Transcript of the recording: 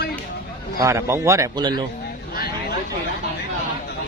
Pha đập bóng quá đẹp của Linh luôn.